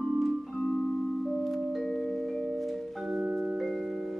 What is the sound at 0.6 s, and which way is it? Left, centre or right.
Music, left.